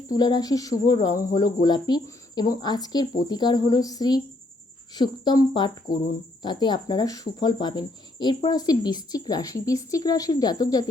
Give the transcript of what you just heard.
তুলা রাশির শুভ রং হলো গোলাপি এবং আজকের প্রতিকার হলো শ্রী সুক্তম পাঠ করুন, তাতে আপনারা সুফল পাবেন। এরপর আসছি বৃশ্চিক রাশি। বৃশ্চিক রাশির জাতক।